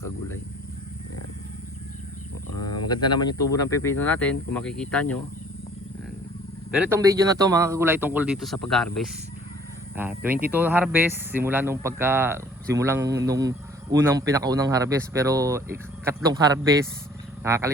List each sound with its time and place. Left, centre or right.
2.6 s speech: left
3.2 s speech: centre
6.7 s speech: centre